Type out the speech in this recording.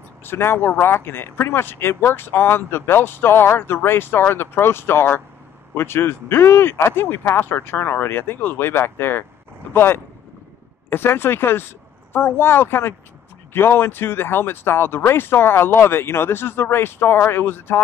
So now we're rocking it. Pretty much it works on the Belstar, the Racerstar, and the ProStar, which is neat. I think we passed our turn already. I think it was way back there. But essentially, because for a while, kind of go into the helmet style. The Racerstar, I love it. You know, this is the Racerstar. It was the